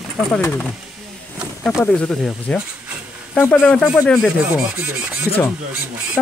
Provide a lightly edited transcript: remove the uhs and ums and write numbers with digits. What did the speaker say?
땅바닥에서도 돼요. 보세요. 땅바닥은 땅바닥인데 되고, 그쵸?